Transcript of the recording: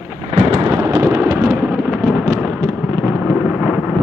(no speech)